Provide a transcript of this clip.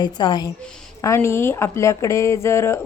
आहे. आणि आपल्याकडे जर.